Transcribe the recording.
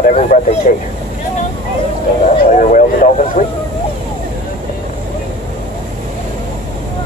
Every breath they take. So that's how your whales and dolphins sleep.